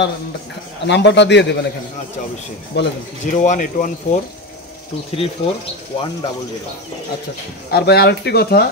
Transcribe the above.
নাম্বারটা দিয়ে দেবেন এখানে। আচ্ছা অবশ্যই বলে দেন। 01814234100। আচ্ছা, আর ভাই আরেকটি কথা,